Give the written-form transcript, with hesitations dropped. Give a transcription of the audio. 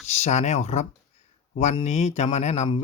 Channel ครับ วันนี้จะมาแนะนำ